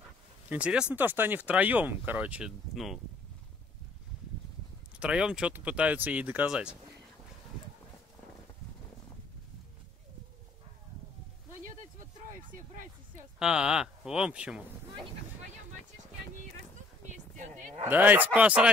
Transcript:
Интересно то, что они втроем, короче, ну, втроем что-то пытаются ей доказать. Но они вот эти вот трое все братья и сестры. А, вон почему. Ну они как вдвоем мальчишки, они и растут вместе, а Дайте посрать.